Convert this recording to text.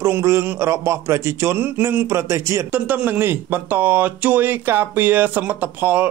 រុងរឿងរបស់ប្រជាជននិងប្រទេសជាតិ។ ទន្ទឹមនឹងនេះ បន្តជួយការពារសមិទ្ធផល។